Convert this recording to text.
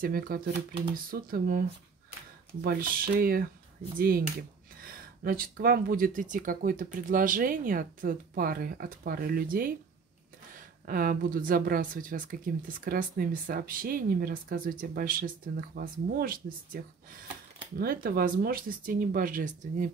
Которые принесут ему большие деньги. Значит, к вам будет идти какое-то предложение от пары людей. Будут забрасывать вас какими-то скоростными сообщениями, рассказывать о божественных возможностях. Но это возможности не божественные.